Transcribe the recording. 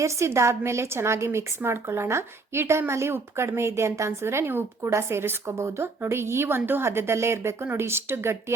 ಸೇರಿಸಿದ್ದಾದ್ಮೇಲೆ ಚೆನ್ನಾಗಿ ಮಿಕ್ಸ್ ಮಾಡ್ಕೊಳ್ಳೋಣ. ಈ ಟೈಮಲ್ಲಿ ಉಪ್ಪು ಕಡಿಮೆ ಇದೆ ಅಂತ ಅನ್ಸಿದ್ರೆ ನೀವು ಉಪ್ಪು ಕೂಡ ಸೇರಿಸ್ಕೋಬಹುದು. ನೋಡಿ, ಈ ಒಂದು ಹದದಲ್ಲೇ ಇರಬೇಕು. ನೋಡಿ, ಇಷ್ಟು ಗಟ್ಟಿ.